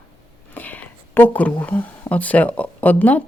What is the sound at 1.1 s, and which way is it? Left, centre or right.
Speech, left.